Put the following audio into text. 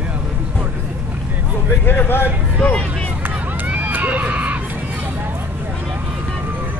Big hitter, bud. Go.